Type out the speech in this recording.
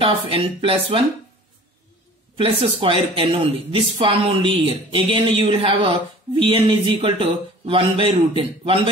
Of n plus 1 plus square n only. This form only here. Again you will have a Vn is equal to 1 by root n. 1 by